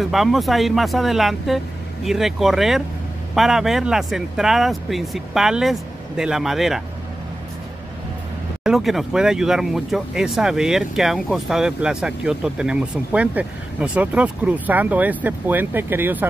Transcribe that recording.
Vamos a ir más adelante y recorrer para ver las entradas principales de la madera. Algo que nos puede ayudar mucho es saber que a un costado de Plaza Kioto tenemos un puente. Nosotros cruzando este puente, queridos